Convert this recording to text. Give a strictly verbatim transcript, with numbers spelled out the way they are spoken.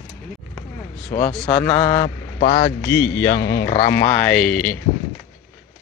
Suasana pagi yang ramai.